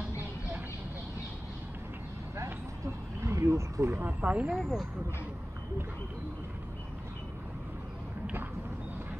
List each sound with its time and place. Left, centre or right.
2.3 s vehicle: right
4.0 s speech: right
4.6 s speech: centre